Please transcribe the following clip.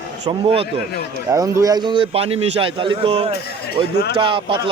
সম্ভবত। এখন দুই একজন যদি পানি মিশায় তাহলে তো ওই দুধটা পাতলা।